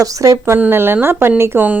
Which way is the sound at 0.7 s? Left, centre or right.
Right.